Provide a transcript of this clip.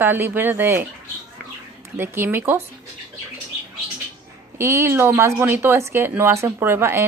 Está libre de químicos. Y lo más bonito es que no hacen prueba en